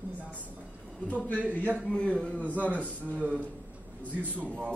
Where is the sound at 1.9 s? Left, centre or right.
Centre.